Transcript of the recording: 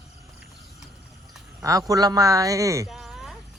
อ้าวคุณละไม